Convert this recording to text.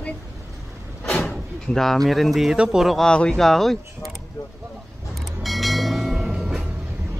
Ang dami rin dito, puro kahoy-kahoy.